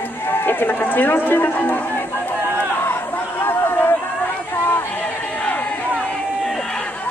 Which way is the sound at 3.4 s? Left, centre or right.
Left.